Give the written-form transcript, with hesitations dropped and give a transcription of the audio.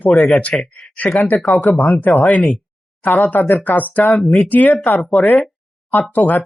পড়ে গেছে, সেখান থেকে কাউকে ভাঙতে হয়নি। তারা তাদের কাজটা মিটিয়ে তারপরে আত্মঘাতী।